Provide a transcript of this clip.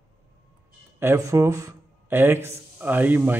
F of x I.